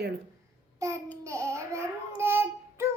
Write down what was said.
ಹೇಳು. ತಂದೆ ಬಂದೆ.